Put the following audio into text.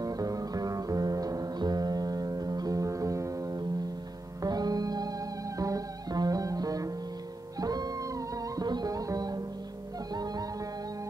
(no speech)